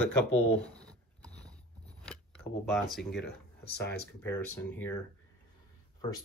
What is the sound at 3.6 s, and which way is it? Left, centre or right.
Speech, left.